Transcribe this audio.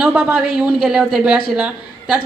विनोबा भावे येऊन गेले होते बिळाशीला. त्याच.